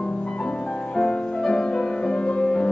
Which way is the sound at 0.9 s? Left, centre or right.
Centre.